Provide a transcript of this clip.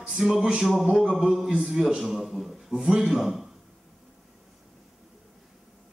Всемогущего Бога был извержен оттуда, выгнан.